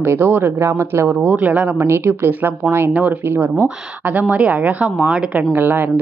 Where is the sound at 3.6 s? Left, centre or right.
Right.